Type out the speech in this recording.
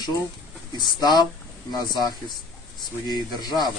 Пішов і став на захист своєї держави.